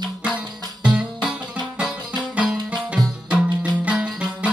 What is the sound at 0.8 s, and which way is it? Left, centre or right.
Music, centre.